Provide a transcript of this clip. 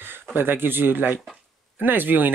But that gives you like a nice viewing.